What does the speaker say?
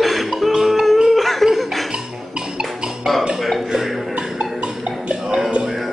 Oh, wait, here we go, here we go, here we go. Oh, yeah.